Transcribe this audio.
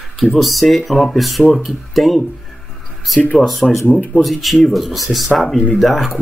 Que você é uma pessoa que tem situações muito positivas, você sabe lidar com